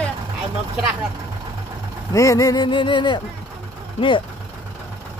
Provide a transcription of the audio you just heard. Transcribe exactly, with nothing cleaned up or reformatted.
ឯមកច្រាស់ នេះនេះនេះនេះនេះនេះ។